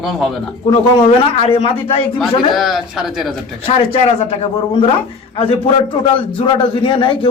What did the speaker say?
কম হবে না। কোনো কম হবে না। আর এই মাদিটা এক্সিবিশনে 4,500 টাকা। 4,500 টাকা বড় বন্ধুরা। আর যে পুরো টোটাল জোড়াটা জুনিয়ে নেয় কেউ।